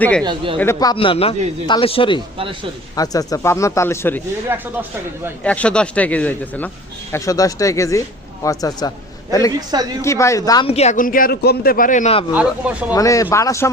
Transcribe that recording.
ঠিক আছে, এটা পাবনার না? জি। তালেশ্বরী। তালেশ্বরী। আচ্ছা আচ্ছা, পাবনার তালেশ্বরী। এটা 110 টাকা কেজি ভাই। 110 টাকা কেজি হইতেছে না? 110 টাকা কেজি। ও আচ্ছা আচ্ছা, তাহলে big size, কি ভাই দাম কি এখন কি আরো কমতে পারে না? আরো কমার সম্ভাবনা। মানে বাড়ার?